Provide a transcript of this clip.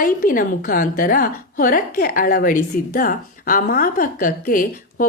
ಪೈಪಿನ ಮುಖಾಂತರ ಹೊರಕ್ಕೆ ಅಳವಡಿಸಿದ್ದ ಆ ಮಾಪಕಕ್ಕೆ.